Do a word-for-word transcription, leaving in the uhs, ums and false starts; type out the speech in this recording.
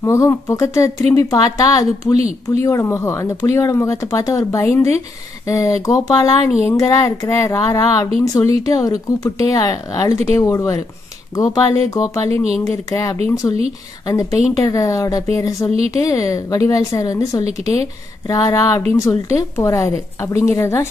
முகம் முகத்தை திரும்பி பார்த்தா அது புலி, புலியோட முகம். அந்த புலியோட முகத்தை பார்த்து அவர் பயந்து, கோபாலா நீ எங்கடா இருக்கிற, ராரா அப்படின்னு சொல்லிட்டு அவர் கூப்பிட்டே அழுதுட்டே ஓடுவார். கோபாலு கோபாலு நீ எங்க இருக்கிற அப்படின்னு சொல்லி அந்த பெயிண்டரோட பேரை சொல்லிட்டு வடிவேல் சார் வந்து சொல்லிக்கிட்டே ரா ரா அப்படின்னு சொல்லிட்டு போறாரு அப்படிங்கிறது தான்.